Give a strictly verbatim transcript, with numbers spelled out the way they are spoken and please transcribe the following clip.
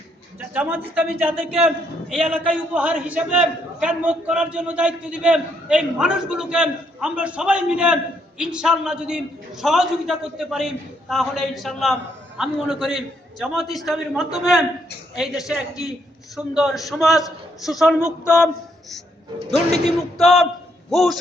জামাত ইসলামী যাদেরকে এই এলাকায় উপহার হিসেবে খেদমত করার জন্য দায়িত্ব দিবে, এই মানুষগুলোকে আমরা সবাই মিলে ইনশাল্লাহ যদি সহযোগিতা করতে পারি, তাহলে ইনশাল্লাহ আমি মনে করি জামাত ইসলামীর মাধ্যমে এই দেশে একটি সুন্দর সমাজ, শোষণমুক্ত, দুর্নীতিমুক্ত, ঘুষ।